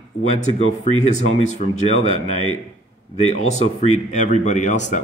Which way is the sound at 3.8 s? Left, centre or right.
Left.